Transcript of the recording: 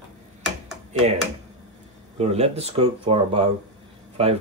And going to let this cook for about 5